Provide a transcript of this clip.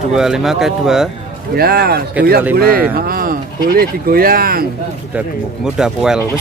25 ke 2. Ya, goyang boleh. Boleh digoyang. Udah gemuk-gemuk, udah poel.